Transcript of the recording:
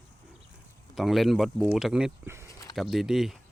ต้องเล่นบทบูสักนิด กับดีดี